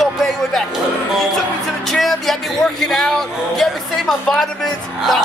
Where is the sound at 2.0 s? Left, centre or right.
Centre.